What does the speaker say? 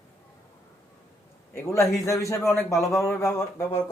এগুলা হিজাব হিসাবে অনেক ভালোভাবে ব্যবহার।